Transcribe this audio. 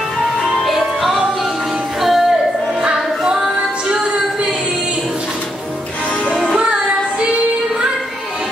It's only because I want you to be what I see in my dreams.